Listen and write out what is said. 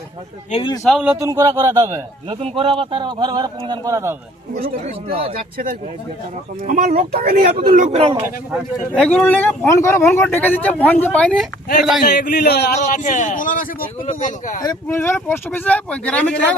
এগুলি সব নতুন করাতে হবে, নতুন করে আবার তার ঘরে ঘরে পৌঁছান করাতে হবে। আমার লোকটাকে নিয়ে এতদিন লোক বেরোলো, এগুলোর লেগে ফোন করে ফোন করে ডেকে দিচ্ছে, ফোন যে পাইনি। এই চাচা, এগুলি লয়, আরো আছে। পুলিশের পোস্ট অফিসে গ্রামে।